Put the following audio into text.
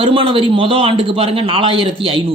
வருமான வரி மொதல் ஆண்டுக்கு பாருங்க 4500.